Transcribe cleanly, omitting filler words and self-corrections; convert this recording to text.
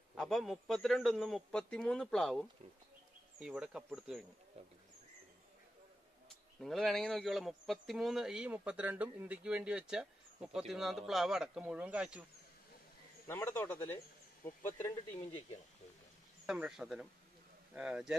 അപ്പൊ 32 1 33 പ്ലാവും ഇവിടെ കപ്പെടുത്തു കഴിഞ്ഞു. നിങ്ങൾ വേണമെങ്കിൽ നോക്കിയോളാം, 33 ഈ 32ഉം ഇന്ത്യക്ക് വേണ്ടി വെച്ച 33-ാമത്തെ പ്ലാവ് അടക്കം മുഴുവൻ കായ്ച്ചു. നമ്മുടെ തോട്ടത്തില് 32 ടീമും ജയിക്കണം. സംരക്ഷണത്തിനും.